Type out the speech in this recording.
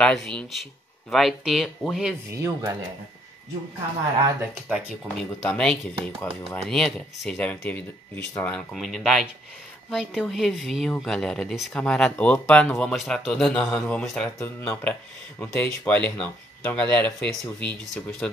Pra 20 vai ter o review, galera, de um camarada que tá aqui comigo também, que veio com a Viúva Negra, que vocês devem ter visto lá na comunidade. Vai ter o review, galera, desse camarada. Opa, não vou mostrar tudo não, não vou mostrar tudo não, pra não ter spoiler não. Então, galera, foi esse o vídeo. Se gostou,